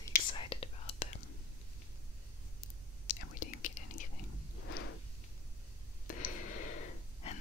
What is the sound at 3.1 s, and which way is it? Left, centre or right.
Whispering, left.